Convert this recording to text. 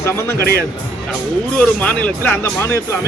சம்பந்தம் கிடையாது. ஒவ்வொரு மாநிலத்தில் அந்த மாநிலத்தில்.